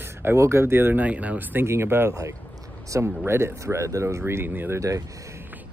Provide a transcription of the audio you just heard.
I woke up the other night and I was thinking about like some Reddit thread that I was reading the other day.